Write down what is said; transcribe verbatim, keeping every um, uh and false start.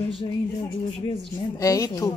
Ainda duas vezes, né? É, e tu?